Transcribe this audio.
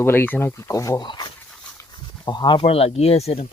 লাগিছে নহয়, কি ক'ব, অহাৰ পৰা লাগিয়ে আছে একদম।